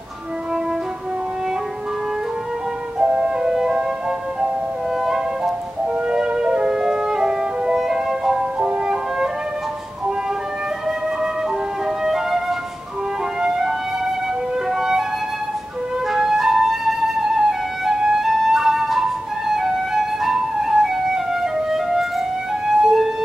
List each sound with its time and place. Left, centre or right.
3.0 s flute: centre
5.0 s music: centre
6.0 s music: centre
12.0 s flute: centre
14.7 s music: centre
16.1 s flute: centre
17.2 s music: centre
22.8 s ambulance: centre